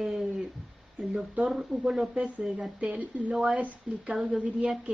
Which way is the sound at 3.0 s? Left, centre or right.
Right.